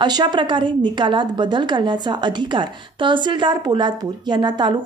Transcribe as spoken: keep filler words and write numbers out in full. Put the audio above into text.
अशा प्रकारे निकालात बदल करण्याचा अधिकार तहसीलदार पोलादपूर यांना तालुका.